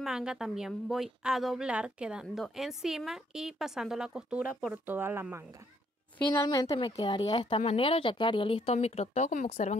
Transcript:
Manga también voy a doblar quedando encima y pasando la costura por toda la manga. Finalmente me quedaría de esta manera, ya quedaría listo mi crop top. Como observan,